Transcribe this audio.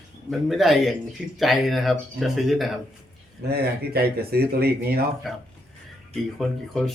มันไม่ได้อย่างที่ใจนะครับ จะซื้อนะครับ ไม่ได้อย่างที่ใจจะซื้อตัวเลขนี้เนาะ ครับ กี่คนกี่คน